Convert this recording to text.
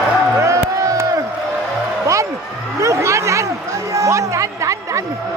บอลมือขวาดันบอลดันดันดัน